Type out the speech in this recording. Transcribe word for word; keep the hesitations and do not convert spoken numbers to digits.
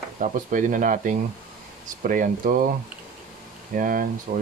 Tapos pwede na nating sprayan to. Yan. So,